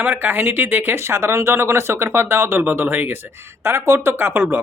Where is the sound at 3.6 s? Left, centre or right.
Right.